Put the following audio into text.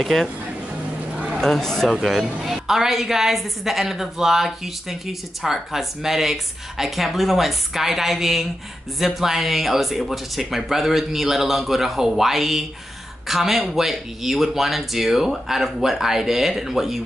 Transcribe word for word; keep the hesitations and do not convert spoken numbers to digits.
Like it? Uh, so good. All right, you guys, this is the end of the vlog. Huge thank you to Tarte Cosmetics. I can't believe I went skydiving, ziplining. I was able to take my brother with me, let alone go to Hawaii. Comment what you would want to do out of what I did and what you